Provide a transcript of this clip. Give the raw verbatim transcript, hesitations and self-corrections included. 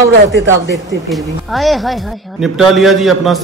रहते तो आप देखते फिर भी। हाय हाय हाय। निपटा लिया जी अपना।